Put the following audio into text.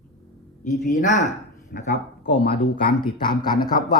EP หน้านะครับ ก็มาดูกันติดตามกันนะครับว่า